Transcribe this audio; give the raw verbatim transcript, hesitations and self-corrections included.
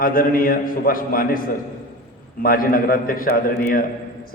आदरणीय सुभाष माने सर, माजी नगराध्यक्ष आदरणीय.